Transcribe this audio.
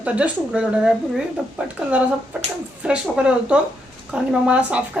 आता जस्ट उठलो थोड्या वेळापूर्वी, तर पटकन जरासं पटकन फ्रेश वगैरे होतो, कारण की मग मला साफ.